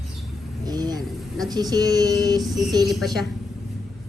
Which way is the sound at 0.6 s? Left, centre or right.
Centre.